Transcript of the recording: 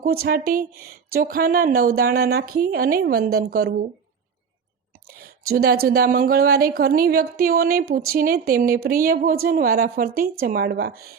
છાંટી ચોખાના 9 દાણા નાખી અને વંદન કરવું. જુદા જુદા મંગળવારે ઘરની વ્યક્તિઓને પૂછીને તેમને પ્રિય ભોજન વારાફરતી જમાડવા.